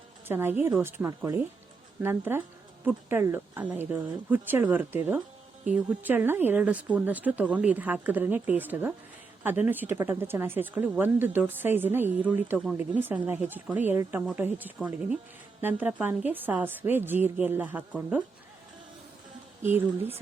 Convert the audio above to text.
ಚೆನ್ನಾಗಿ ರೋಸ್ಟ್ ಮಾಡ್ಕೊಳ್ಳಿ. ನಂತರ ಪುಟ್ಟಳ್ಳು ಅಲ್ಲ, ಇದು ಹುಚ್ಚೆಳ್ಳು ಬರುತ್ತೆ ಇದು. ಈ ಹುಚ್ಚೆಳ್ಳನ್ನ 2 ಸ್ಪೂನಷ್ಟು ತೊಗೊಂಡು ಇದು ಹಾಕಿದ್ರೇ ಟೇಸ್ಟ್ ಅದು. ಅದನ್ನು ಚಿಟಪಟ ಅಂತ ಚೆನ್ನಾಗಿ ಸೇರಿಸ್ಕೊಳ್ಳಿ. ಒಂದು ದೊಡ್ಡ ಸೈಜಿನ ಈರುಳ್ಳಿ ತೊಗೊಂಡಿದ್ದೀನಿ, ಸಣ್ಣದಾಗಿ ಹೆಚ್ಚಿಟ್ಕೊಂಡು. 2 ಟೊಮೊಟೊ ಹೆಚ್ಚಿಟ್ಕೊಂಡಿದ್ದೀನಿ. ನಂತರ ಪಾನ್ಗೆ ಸಾಸಿವೆ, ಜೀರಿಗೆ ಎಲ್ಲ ಹಾಕ್ಕೊಂಡು ಈರುಳ್ಳಿ.